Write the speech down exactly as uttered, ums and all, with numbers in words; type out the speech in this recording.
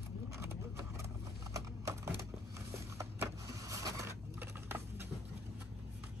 Yeah, notepads.